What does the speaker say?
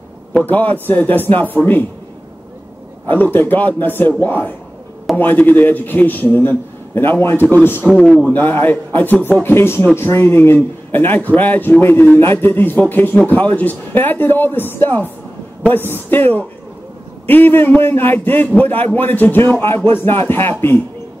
But God said, that's not for me. I looked at God and I said, why? I wanted to get an education, and I wanted to go to school, and I took vocational training, and I graduated, and I did these vocational colleges, and I did all this stuff. But still, even when I did what I wanted to do, I was not happy.